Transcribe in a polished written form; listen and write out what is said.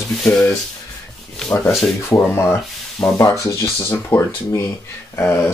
Because, like I said before, my box is just as important to me as